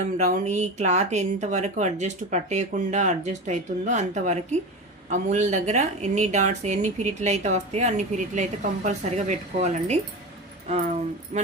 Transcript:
Round ఈ cloth ఎంతవరకు adjust పట్టేయకుండా adjust అవుతుందో అంతవరకు ఆ మూలల దగ్గర ఎన్ని డాట్స్, ఎన్ని ఫిరిట్లు అయితే వస్తాయో అన్ని ఫిరిట్లు అయితే కంపల్సరీగా పెట్టుకోవాలండి.